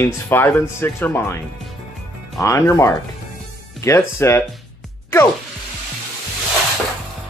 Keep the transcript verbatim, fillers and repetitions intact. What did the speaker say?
Lanes five and six are mine. On your mark, get set, go!